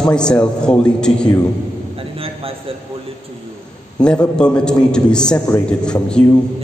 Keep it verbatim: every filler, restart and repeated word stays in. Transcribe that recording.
Myself wholly to you. And unite myself wholly to you. Never permit me to be separated from you.